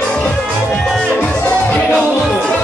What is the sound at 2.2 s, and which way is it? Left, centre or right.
Music, centre.